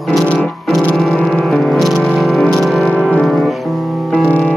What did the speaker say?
(no speech)